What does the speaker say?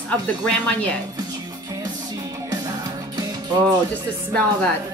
Of the Grand Marnier. Oh, just the smell of that.